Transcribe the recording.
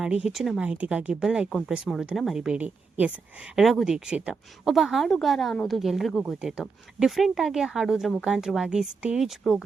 ಮಾಡಿ. ಹೆಚ್ಚಿನ ಮಾಹಿತಿಗಾಗಿ bell icon press ಮಾಡೋದನ್ನು ಮರಿಬೇಡಿ. ಎಸ್, ರಘು ದೀಕ್ಷಿತ್ ಒಬ್ಬ ಹಾಡುಗಾರ ಅನ್ನೋದು ಎಲ್ರಿಗೂ ಗೊತ್ತಿತ್ತು. ಡಿಫ್ರೆಂಟಾಗಿ ಹಾಡೋದ್ರ ಮುಖಾಂತರವಾಗಿ ಸ್ಟೇಜ್ ಪ್ರೋಗ್ರಾಮ್.